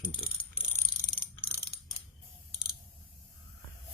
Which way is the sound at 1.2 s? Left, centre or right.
Left.